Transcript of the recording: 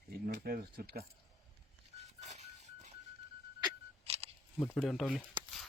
ಈಗ ನೋಡ್ತಾ ಇದ್ರು ಚುರ್ಕ. ಬಿಟ್ಬಿಡಿ, ಹೊಂಟೋಗ್ಲಿ.